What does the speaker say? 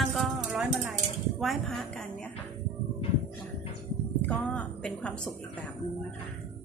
ก็ร้อยมาลัยไหว้พระกันเนี่ยค่ะ ก็เป็นความสุขอีกแบบนึงนะคะ